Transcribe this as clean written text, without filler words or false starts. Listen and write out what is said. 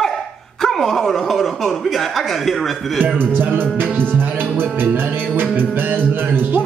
Come on, hold on, hold on, hold on. I gotta hear the rest of this. Tell my bitches how they whipping, how they whipping fast learners.